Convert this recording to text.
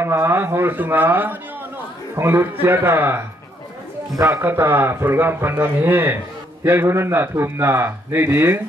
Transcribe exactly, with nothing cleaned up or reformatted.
Ma hall sunga honglut chiata dakata program pandam hi yai hunun na thum na nei ding.